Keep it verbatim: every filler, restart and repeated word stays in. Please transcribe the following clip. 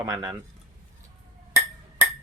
ประมาณนั้น